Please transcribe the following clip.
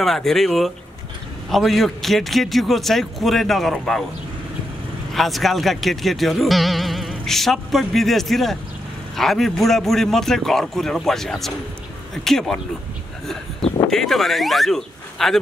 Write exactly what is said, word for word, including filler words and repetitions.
धेरै हो। अब यो केटकेटीको चाहिँ कुरै नगरौँ बाबु। आजकलका केटकेटीहरू सबै विदेशतिर, हामी बुढाबुढी मात्रै घर कुरेर बसेका छौँ, के भन्नु। त्यही त भने नि दाजु, आज।